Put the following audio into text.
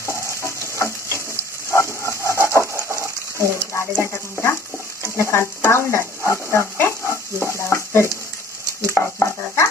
ఇట్లా అడుగంటకుండా ఇట్లా కలుపుతూ ఉండాలి. కలుపుతూ ఉంటే ఇట్లా వస్తుంది. ఇట్లా వచ్చిన తర్వాత.